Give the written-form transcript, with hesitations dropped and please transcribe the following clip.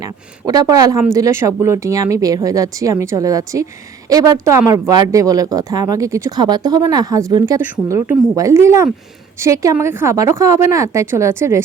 না। ওটার পর আলহামদুলিল্লাহ সবগুলো নিয়ে আমি বের হয়ে যাচ্ছি, আমি চলে যাচ্ছি। এবার তো আমার বার্থডে বলে কথা, আমাকে কিছু খাবার তো হবে না। হাজব্যান্ডকে এত সুন্দর একটা মোবাইল দিলাম, সে কি আমাকে খাবারও খাওয়াবে না? তাই চলে যাচ্ছে।